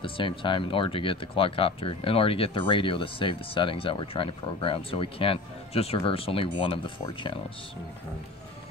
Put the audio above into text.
The same time in order to get the quadcopter, in order to get the radio to save the settings that we're trying to program. So we can't just reverse only one of the four channels. Okay.